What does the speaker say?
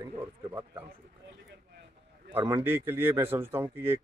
और उसके बाद काम शुरू करेंगे। और मंडी के लिए मैं समझता हूँ कि ये एक